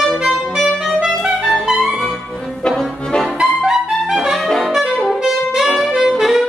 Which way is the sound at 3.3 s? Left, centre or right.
Centre.